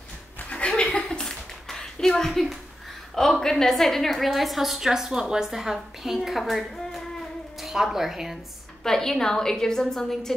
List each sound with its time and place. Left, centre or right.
0.4 s chuckle: left
1.2 s a sound: centre
3.2 s a woman's voice: centre
8.8 s a woman's voice: centre